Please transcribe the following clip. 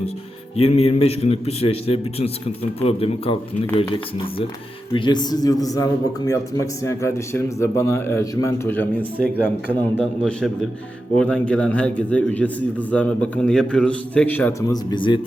20-25 günlük bir süreçte bütün sıkıntının, problemin kalktığını göreceksinizdir. Ücretsiz yıldızname bakımı yaptırmak isteyen kardeşlerimiz de bana Ercüment Hocam Instagram kanalından ulaşabilir. Oradan gelen herkese ücretsiz yıldızname bakımını yapıyoruz. Tek şartımız bizi